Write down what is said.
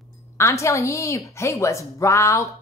I'm telling you, he was riled.